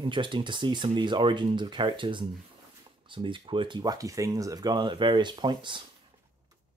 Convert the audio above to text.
Interesting to see some of these origins of characters and some of these quirky, wacky things that have gone on at various points.